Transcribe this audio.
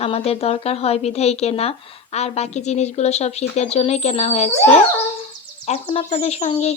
আমাদের দরকার হয় বিধায় কেনা, আর বাকি জিনিসগুলো সব শীতের জন্যই কেনা হয়েছে। এখন আপনাদের সঙ্গে।